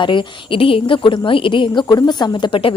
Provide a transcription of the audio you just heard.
இது எங்க குடும்பம், இது எங்க குடும்பம் சம்மந்தப்பட்ட.